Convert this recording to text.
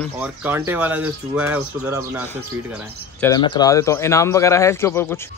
और कांटे वाला जो चूहा है उसको जरा अपने हाथ से फीड कराएं। चले मैं करा देता हूँ। इनाम वगैरह है इसके ऊपर कुछ?